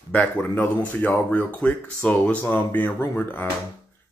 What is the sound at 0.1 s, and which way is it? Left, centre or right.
Speech, left.